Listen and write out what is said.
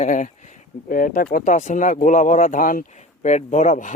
এটা কথা আছে না, গোলা ভরা ধান পেট ভরা।